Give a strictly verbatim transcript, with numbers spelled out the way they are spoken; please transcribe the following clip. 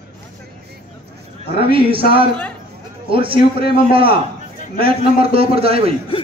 रवि हिसार और शिव प्रेम Ambala mat number दो पर जाए भाई।